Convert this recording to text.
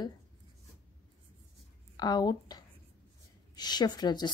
Out shift register.